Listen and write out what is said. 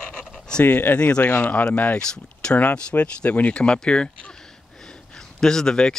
See, I think it's like on an automatic turn off switch that when you come up here, this is the Vic.